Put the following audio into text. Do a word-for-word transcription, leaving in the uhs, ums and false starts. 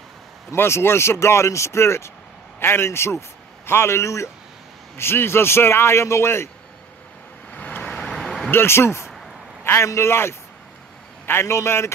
Must worship God in spirit and in truth. Hallelujah. Jesus said, I am the way, the truth, and the life. And no man